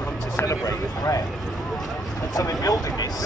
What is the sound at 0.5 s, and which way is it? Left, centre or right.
Speech, left.